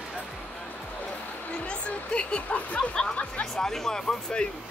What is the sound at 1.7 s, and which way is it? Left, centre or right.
Speech, left.